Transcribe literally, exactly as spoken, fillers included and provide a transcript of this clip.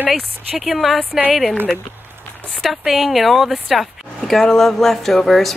Nice chicken last night and the stuffing and all the stuff. You gotta love leftovers.